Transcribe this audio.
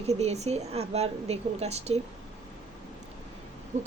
রেখে দিয়েছি। আবার দেখুন কাজটি।